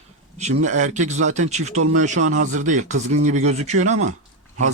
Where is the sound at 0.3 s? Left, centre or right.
Centre.